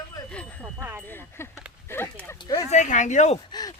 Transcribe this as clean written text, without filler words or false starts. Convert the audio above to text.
ขอท่าด้วยล่ะ เฮ้ยใส่ขางเดียว